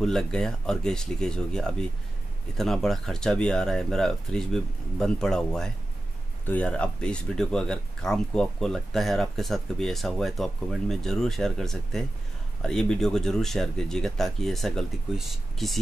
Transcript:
लग गया और गैस लीकेज हो गया। अभी इतना बड़ा खर्चा भी आ रहा है, मेरा फ्रिज भी बंद पड़ा हुआ है। तो यार आप इस वीडियो को अगर काम को आपको लगता है और आपके साथ कभी ऐसा हुआ है तो आप कमेंट में ज़रूर शेयर कर सकते हैं और ये वीडियो को ज़रूर शेयर कीजिएगा ताकि ऐसा गलती कोई किसी।